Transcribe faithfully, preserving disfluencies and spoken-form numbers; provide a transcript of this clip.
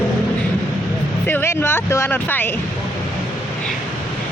ซื้อเว้นบ่ตัวรถไฟ.